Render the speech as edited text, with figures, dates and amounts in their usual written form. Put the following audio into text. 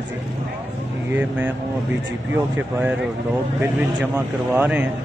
जी ये मैं हूँ अभी GPO के बाहर और लोग बिल जमा करवा रहे हैं।